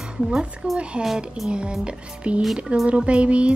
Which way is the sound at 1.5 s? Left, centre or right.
Centre.